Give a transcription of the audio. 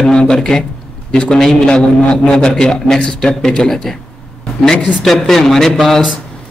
No करके, जिसको नहीं मिला वो नो नो करके नेक्स्ट स्टेप पे चला जाए। नेक्स्ट स्टेप पे हमारे पास।